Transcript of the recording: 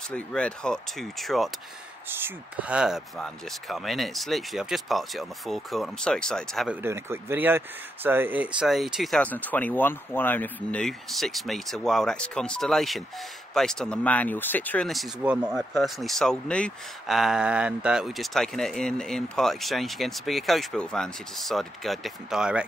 Absolute red hot two trot superb van just come in. It's literally, I've just parked it on the forecourt. I'm so excited to have it. We're doing a quick video. So it's a 2021, one owner from new, 6 metre Wildax Constellation, based on the manual Citroen. This is one that I personally sold new, and we've just taken it in part exchange against a bigger coach built van. So he decided to go a different direction.